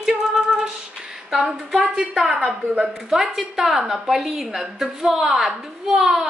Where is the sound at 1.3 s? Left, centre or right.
Centre.